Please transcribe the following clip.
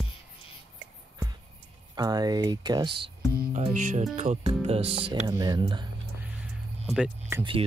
I guess I should cook the salmon. I'm a bit confused.